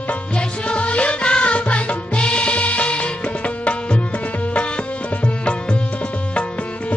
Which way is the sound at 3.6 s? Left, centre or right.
Left.